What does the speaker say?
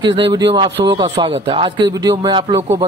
इस नई वीडियो में आप सबों का स्वागत है। आज के वीडियो में आप लोग को।